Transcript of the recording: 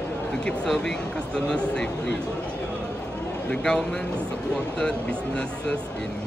To keep serving customers safely. The government supported businesses in